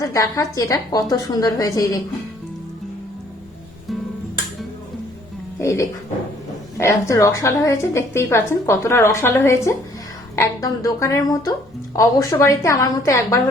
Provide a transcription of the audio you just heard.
দেখাচ্ছি এটা কত সুন্দর হয়েছে। এই দেখুন, এই দেখুন, এটা হচ্ছে রসালো হয়েছে, দেখতেই পাচ্ছেন কতটা রসালো হয়েছে, একদম দোকানের মতো। অবশ্য বাড়িতে আমার মতো একবার।